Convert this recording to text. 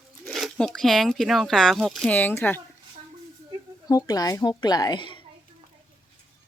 หกแฮงพี่น้องค่ะหกแฮงค่ะ หกหลายหกหลาย